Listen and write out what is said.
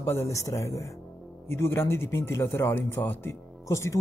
Delle streghe. I due grandi dipinti laterali, infatti, costituiscono